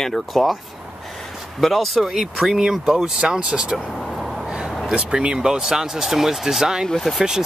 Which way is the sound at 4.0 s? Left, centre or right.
Centre.